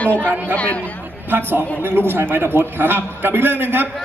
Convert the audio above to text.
โลกันครับเป็นภาค 2 ของเรื่องลูกผู้ชายไม้ตะพดครับ กับอีกเรื่องหนึ่งครับ